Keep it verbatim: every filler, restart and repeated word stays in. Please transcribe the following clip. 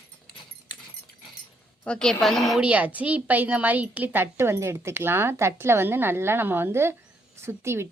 Okay, இப்போ வந்து மூடியாச்சு. இப்போ இந்த மாதிரி இட்லி தட்டு வந்து எடுத்துக்கலாம். தட்டில் வந்து நல்லா நம்ம வந்து சுற்றி விட்டு.